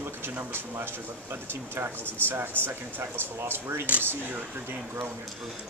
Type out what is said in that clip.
Look at your numbers from last year. Led the team in tackles and sacks, second in tackles for loss. Where do you see your game growing and improving?